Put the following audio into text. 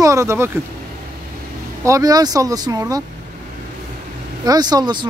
Arada bakın. Abi el sallasın oradan. El sallasın.